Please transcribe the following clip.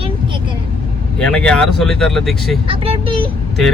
கேக்குறேன். எனக்கு யாரும் சொல்லி தரல தீக்ஷி. அப்புறம் எப்படி?